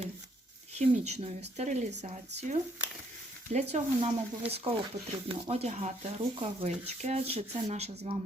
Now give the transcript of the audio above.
Хімічною стерилізацією. Для цього нам обов'язково потрібно одягати рукавички, адже це наша з вами